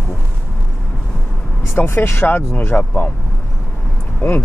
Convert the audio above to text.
Estão fechados no Japão. Um